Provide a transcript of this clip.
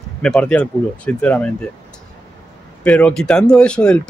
Me partía el culo, sinceramente. Pero quitando eso del